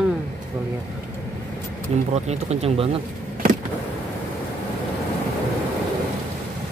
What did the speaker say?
Coba lihat, nyemprotnya itu kencang banget.